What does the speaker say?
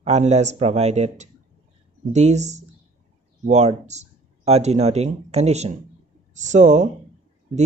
Unless provided, these words are denoting condition. So